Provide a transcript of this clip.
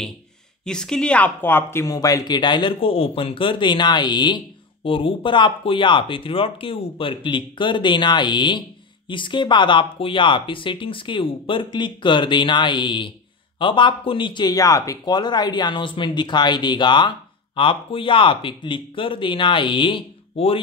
इसके लिए आपको आपके मोबाइल के डायलर को ओपन कर देना है और ऊपर आपको यहाँ पे थ्री डॉट के ऊपर क्लिक कर देना है। इसके बाद आपको यहाँ पे सेटिंग्स के ऊपर क्लिक कर देना है। अब आपको नीचे यहाँ पे caller ID announcement दिखाई देगा, आपको यहाँ पे क्लिक कर देना है और।